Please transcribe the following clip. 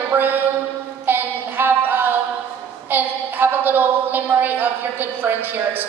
Room and have a little memory of your good friend here at school.